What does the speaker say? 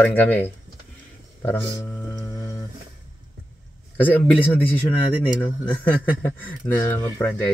Rin kami eh. Parang kasi ang bilis ng desisyon natin eh, no? Na mag-franchise.